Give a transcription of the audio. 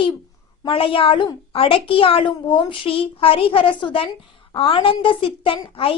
மலையாளும் அடக்கியாளும் ஓம் Sri Hariharasudhan ஆனந்த சித்தன்.